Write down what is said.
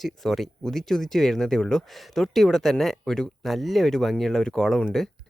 ഉദിച്ചുദിച്ച് വരുന്നതേ ഉള്ളൂ. തൊട്ടിവിടെ തന്നെ ഒരു നല്ലൊരു ഭംഗിയുള്ള ഒരു കുളമുണ്ട്.